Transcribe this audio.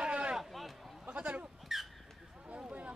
Bájatelo.